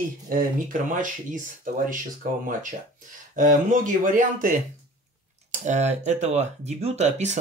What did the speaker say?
Микроматч из товарищеского матча. Многие варианты этого дебюта описаны.